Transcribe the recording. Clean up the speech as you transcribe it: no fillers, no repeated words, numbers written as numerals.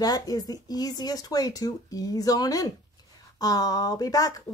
That is the easiest way to ease on in. I'll be back.